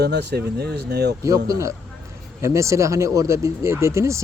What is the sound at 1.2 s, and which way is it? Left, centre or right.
Speech, right.